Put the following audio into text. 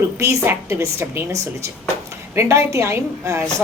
Piece activist அப்படின்னு சொல்லிச்சு. 2005.